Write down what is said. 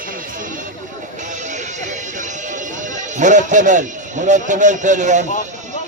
Murat Temel, Murat Temel Pehlivan.